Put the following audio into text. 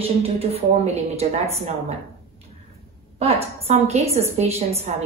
2 to 4 millimeter, that's normal. But some cases patients have